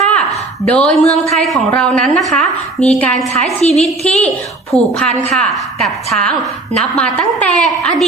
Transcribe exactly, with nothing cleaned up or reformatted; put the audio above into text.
โดยเมืองไทยของเรานั้นนะคะ มีการใช้ชีวิตที่ผูกพันค่ะ กับช้างนับมาตั้งแต่อดีต